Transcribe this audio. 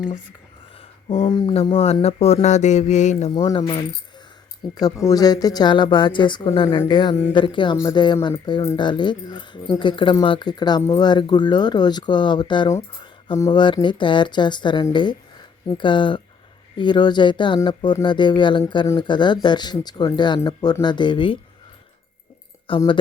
ఓం నమో అన్నపూర్ణాదేవి అయి నమో నమామి. ఇంకా పూజ అయితే చాలా బాగా చేసుకున్నానండి. అందరికీ అమ్మదయ మనపై ఉండాలి. ఇంక ఇక్కడ మాకు ఇక్కడ అమ్మవారి గుళ్ళో రోజుకో అవతారం అమ్మవారిని తయారు చేస్తారండి. ఇంకా ఈరోజు అయితే అన్నపూర్ణాదేవి అలంకరణ కదా, దర్శించుకోండి అన్నపూర్ణాదేవి అమ్మ.